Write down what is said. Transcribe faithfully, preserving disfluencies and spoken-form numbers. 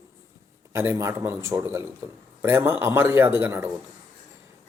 అనే మాట మనం చూడగలుగుతున్నాం. ప్రేమ అమర్యాదగా నడవదు.